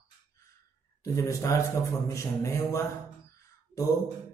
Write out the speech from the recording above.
तो जब स्टार्च का फॉर्मेशन नहीं हुआ तो।